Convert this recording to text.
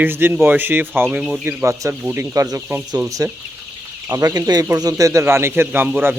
20 দিন বয়সী ফার্মি মুরগির বাচ্চার ব্রুডিং কার্যক্রম চলছে। আমরা কিন্তু এই পর্যন্ত এদের রানীক্ষেত, গামবোরো।